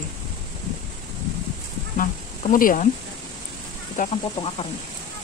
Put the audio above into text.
Nah, kemudian kita akan potong akarnya.